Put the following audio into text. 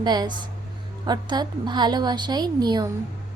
ব্যাস, অর্থাৎ ভালোবাসাই নিয়ম।